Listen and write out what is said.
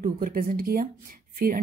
2 को रिप्रेजेंट किया, फिर।